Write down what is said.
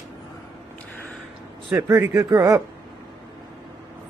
Sit pretty good girl up.